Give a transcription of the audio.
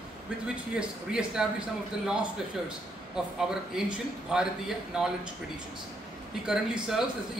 With which he has re-established some of the lost treasures of our ancient Bharatiya knowledge traditions. He currently serves as the